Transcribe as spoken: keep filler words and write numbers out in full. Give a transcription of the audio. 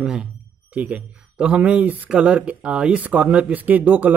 है, ठीक है। तो हमें इस कलर, इस कॉर्नर पीस के दो कलर।